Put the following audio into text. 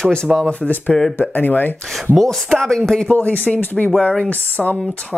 Choice of armour for this period, but anyway. More stabbing people. He seems to be wearing some type